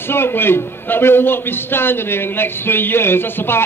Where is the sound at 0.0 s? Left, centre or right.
Left.